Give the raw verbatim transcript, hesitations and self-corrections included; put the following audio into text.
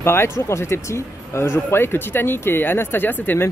Pareil, toujours quand j'étais petit, euh, je croyais que Titanic et Anastasia c'était le même.